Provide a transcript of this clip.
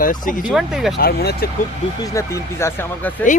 এসছে কিছু। ডিমান্ড তো এই গাছটা। আর মনে হচ্ছে খুব 2 পিস না 3 পিস আছে আমার কাছে। এই।